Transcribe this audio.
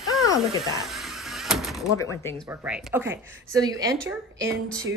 Oh, look at that. I love it when things work right. Okay, so you enter into